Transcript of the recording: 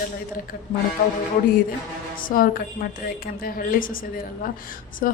ಎಲ್ಲ ಈ ಥರ ಕಟ್ ಮಾಡೋಕೆ ಅವ್ರು ರೂಢಿ ಇದೆ. ಸೊ ಅವ್ರು ಕಟ್ ಮಾಡ್ತಾರೆ, ಯಾಕೆಂದರೆ ಹಳ್ಳಿ ಸೊಸೆದಿರಲ್ವ. ಸೊ.